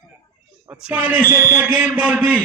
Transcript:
अच्छा। पहले सेट का गेम बॉल भी।